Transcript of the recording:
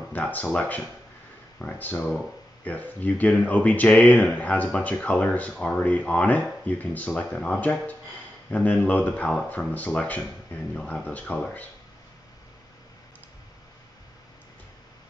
That selection. All right, so if you get an OBJ and it has a bunch of colors already on it, you can select that object and then load the palette from the selection and you'll have those colors.